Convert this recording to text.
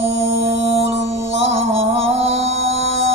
الله.